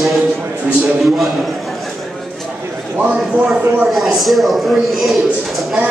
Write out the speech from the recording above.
371. 144-038.